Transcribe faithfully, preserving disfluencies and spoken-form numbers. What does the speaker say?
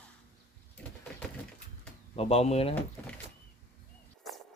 เบาๆมือนะครับ